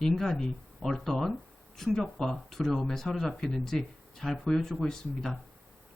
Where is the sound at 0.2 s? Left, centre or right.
Centre.